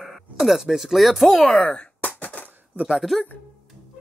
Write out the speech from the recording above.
And that's basically it for the packaging.